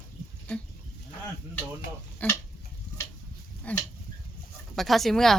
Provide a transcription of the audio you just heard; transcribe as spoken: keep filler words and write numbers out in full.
อืม โดนแล้ว บัดเขาสิเมื่อ